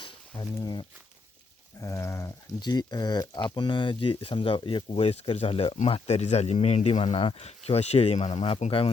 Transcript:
आणि जी आपण जी समजा एक वयस्कर झालं, म्हातारी झाली, मेंढी म्हणा किंवा शेळी म्हणा, मग आपण काय म्हणतो?